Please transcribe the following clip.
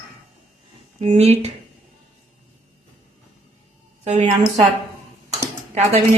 मीठ चवीनुसार. आता.